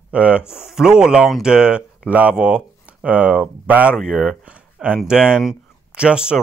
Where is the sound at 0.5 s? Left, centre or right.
Centre.